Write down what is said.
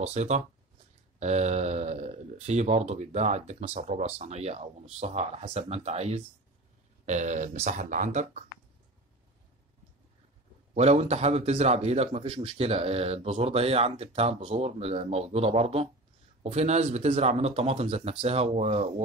بسيطة. في برضه بيتباع، اديك مثلا ربع صينية أو نصها على حسب ما انت عايز، المساحة اللي عندك. ولو انت حابب تزرع بايدك مفيش مشكلة. البذور ده هي عندي بتاع البذور موجودة برضه. وفي ناس بتزرع من الطماطم ذات نفسها.